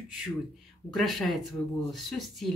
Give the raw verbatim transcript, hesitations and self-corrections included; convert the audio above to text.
Чуть-чуть. Украшает свой голос. Все стильно.